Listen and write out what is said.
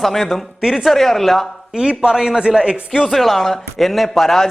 സമയത്തും തിരിച്ചറിയാറില്ല ഈ പറയുന്ന ചില എക്സ്ക്യൂസുകളാണ് എന്നെ.